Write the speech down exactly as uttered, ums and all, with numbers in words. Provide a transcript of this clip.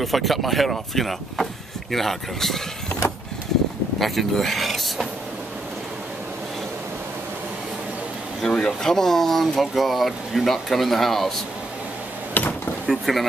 If I cut my head off, you know, you know how it goes. Back into the house. Here we go. Come on, oh God, you not come in the house. Who can imagine?